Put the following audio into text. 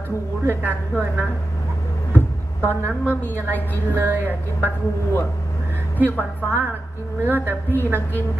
ทูด้วยกันด้วยนะ ตอนนั้นเมื่อมีอะไรกินเลยอ่ะกินปลาทูอ่ะ ที่ขวัญฟ้ากินเนื้อแต่พี่นะกิน